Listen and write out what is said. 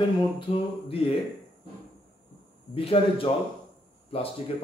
মধ্য দিয়ে বিকারের জল প্লাস্টিকের।